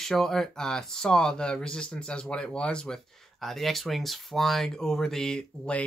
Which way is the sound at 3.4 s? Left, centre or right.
Centre.